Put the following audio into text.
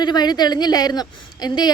ഒരു വഴി തെളിഞ്ഞില്ലായിരുന്നു. എന്ത്?